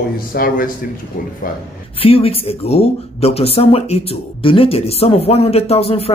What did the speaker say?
His Southwest team to qualify. Few weeks ago, Dr. Samuel Eto'o donated a sum of 100,000 francs.